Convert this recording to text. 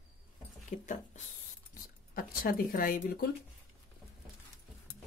कितना अच्छा दिख रहा है ये बिल्कुल।